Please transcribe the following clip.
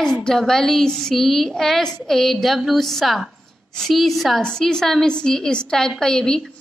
SEECSAW सा, सीसा, सीसा में सी इस टाइप का ये भी।